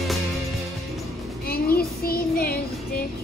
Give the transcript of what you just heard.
And you see there's this.